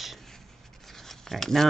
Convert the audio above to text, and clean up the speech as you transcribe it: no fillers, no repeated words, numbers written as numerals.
All right, now